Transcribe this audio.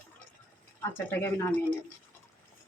আচারটাকে আমি নামিয়ে নেব।